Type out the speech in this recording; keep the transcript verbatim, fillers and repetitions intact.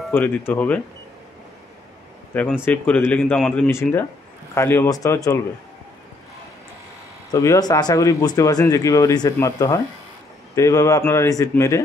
করে দিতে হবে। তো এখন সেভ করে দিলে কিন্তু আমাদের মেশিনটা খালি অবস্থাও চলবে। তো ভিউয়ার্স, আশা করি বুঝতে পারছেন যে কীভাবে রিসেট মারতে হয়। তো এইভাবে আপনারা রিসেট মেরে।